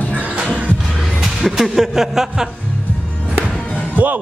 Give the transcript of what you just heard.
Waouh.